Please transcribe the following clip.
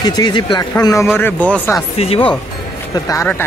କିଛି କିଛି ପ୍ଲାଟଫର୍ମ ନମ୍ବରରେ ବସ୍ ଆସିଯିବ, ତ ତାର।